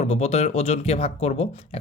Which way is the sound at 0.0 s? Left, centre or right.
Left.